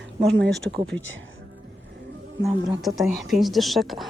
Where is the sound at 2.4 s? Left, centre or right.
Centre.